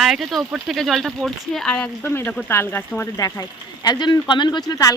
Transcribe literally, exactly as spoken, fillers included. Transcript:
আর এটা তো ওপর থেকে জলটা পড়ছে। আর একদম এই দেখো তাল গাছ, তোমাদের দেখাই। একজন কমেন্ট করছিল তাল।